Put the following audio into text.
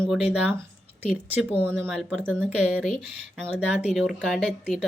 കൂടി ഇതാ തിരിച്ച് പോന്നു. മലപ്പുറത്തുനിന്ന് കയറി ഞങ്ങളിതാ തിരൂർക്കാട് എത്തിയിട്ട്.